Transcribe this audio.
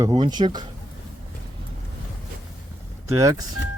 Гунчик. Текс.